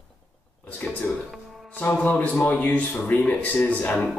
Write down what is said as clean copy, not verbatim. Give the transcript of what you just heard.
Let's get to it. SoundCloud is more used for remixes and